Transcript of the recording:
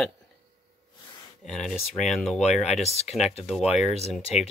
And I just ran the wire, I just connected the wires and taped